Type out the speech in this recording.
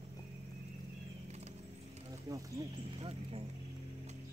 If you don't commit to the shot, you can't.